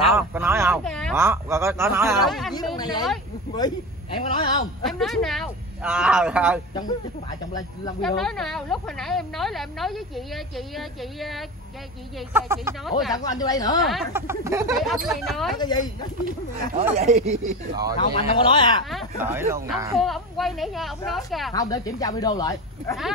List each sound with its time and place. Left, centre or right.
0.1 s speech: centre
2.5 s speech: centre
4.8 s a woman's voice: centre
8.0 s a woman's voice: centre
13.1 s speech: centre
13.8 s a woman's voice: centre
15.5 s speech: centre
16.9 s speech: centre
17.9 s speech: centre
18.9 s a woman's voice: centre
21.5 s speech: centre